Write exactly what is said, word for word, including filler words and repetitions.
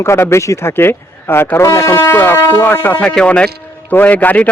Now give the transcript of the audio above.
সংখ্যাটা বেশি থাকে, কারণ এখন কুয়াশা থাকে অনেক। তো এই গাড়িটা।